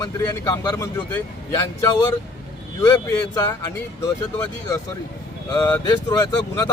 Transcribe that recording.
मंत्री आणि कामगार मंत्री होते, यांच्यावर UAPAचा आणि दहशतवादी, सॉरी, देशद्रोहाचा गुन्हा.